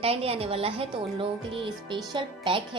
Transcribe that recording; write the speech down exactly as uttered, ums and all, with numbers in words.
Day आने वाला है तो उन लोगों के लिए स्पेशल पैक है।